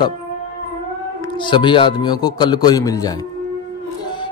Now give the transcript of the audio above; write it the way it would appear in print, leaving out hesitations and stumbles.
सभी आदमियों को कल को ही मिल जाए।